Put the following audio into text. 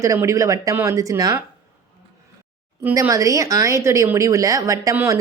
முடிவில் வட்டமாக வந்துச்சுன்னா, இந்த மாதிரி ஆயத்துடைய முடிவில் வட்டமாக வந்து.